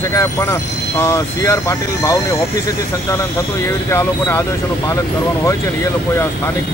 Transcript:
શકાય, પણ CR Patil ભાવની ઓફિસેથી સંચાલન થતું એવી રીતે આ લોકોને આદેશોનું પાલન કરવાનું હોય છે અને એ લોકોએ આ સ્થાનિક.